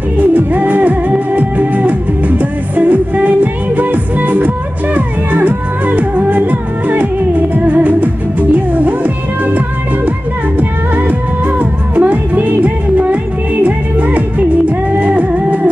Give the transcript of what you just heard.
बसन्त नै बस्न खोज्छ यहाँ। यो हो मेरो प्राणभन्दा प्यारो माइती घर, माइती घर, माइती घर।